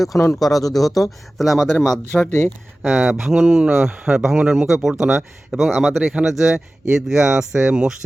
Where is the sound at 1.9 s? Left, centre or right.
Centre.